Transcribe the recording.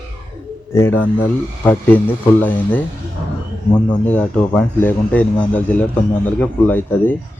700 పట్టింది, ఫుల్ అయింది. ముందు ఉంది 2 పాయింట్స్, లేకుంటే 800 చిల్లర 900కే ఫుల్ అవుతుంది.